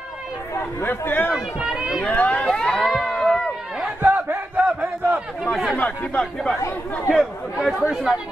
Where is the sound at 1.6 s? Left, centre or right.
Centre.